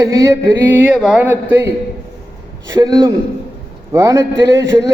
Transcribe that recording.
பெரிய வானத்தை செல்லும் வானத்திலே செல்ல.